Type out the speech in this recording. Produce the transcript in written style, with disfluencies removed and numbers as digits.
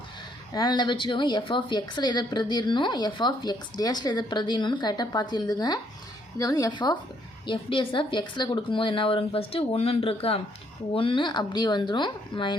அதனால் என்ன வச்சுக்கோங்க, எஃப் ஆஃப் எக்ஸில் எதை பிரதிடணும், F of X டேஷில் எதை பிரதிடணும்னு கரெக்டாக பார்த்து எழுதுங்க. இதை வந்து F of F dash of எக்ஸில் கொடுக்கும்போது என்ன வருங்க? ஃபஸ்ட்டு ஒன்றுன்னு இருக்கா? ஒன்று அப்படியே வந்துடும். மைனஸ்.